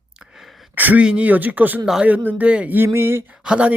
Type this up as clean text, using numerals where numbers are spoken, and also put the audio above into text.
주인이 여지껏은 나였는데 이미 하나님